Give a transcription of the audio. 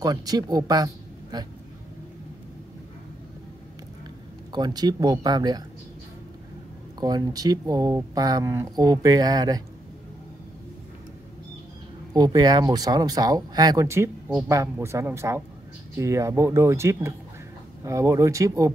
Con chip Opam đây. Con chip Opam đây ạ. Con chip Opam OPA đây. OPA 1656, hai con chip Opam 1656. Thì bộ đôi chip.